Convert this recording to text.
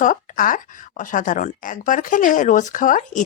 Soft আর অসাধারণ। একবার খেলে রোজ খাওয়ার।